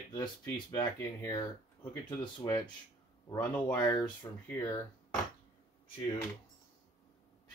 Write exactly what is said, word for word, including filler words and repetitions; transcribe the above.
This piece back in here, hook it to the switch, run the wires from here to